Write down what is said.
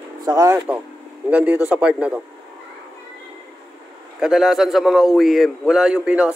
Saka ito, hanggang dito sa part na to. Kadalasan sa mga OEM, wala yung pinaka